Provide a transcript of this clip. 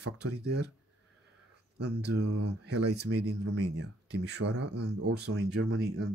Factory there, and Hella is made in Romania, Timișoara, and also in Germany and